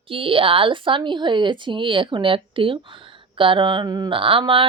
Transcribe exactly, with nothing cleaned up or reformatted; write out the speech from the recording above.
কি আলসামি হয়ে গেছি এখন অ্যাক্টিভ, কারণ আমার।